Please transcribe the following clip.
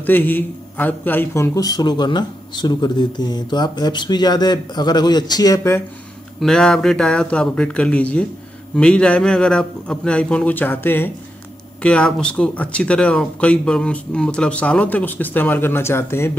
ही आपके आईफोन को स्लो करना शुरू कर देते हैं। तो आप ऐप्स भी ज़्यादा, अगर कोई अच्छी ऐप है, नया अपडेट आया तो आप अपडेट कर लीजिए। मेरी राय में अगर आप अपने आईफोन को चाहते हैं कि आप उसको अच्छी तरह कई मतलब सालों तक उसको इस्तेमाल करना चाहते हैं।